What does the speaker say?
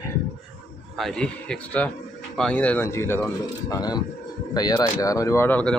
അരി extra വാങ്ങിയതായിരുന്നു 5 kilo. അതുകൊണ്ട് സാധനം തയ്യാറായില്ല. കാരണം ഒരുപാട് ആൾക്കാർ.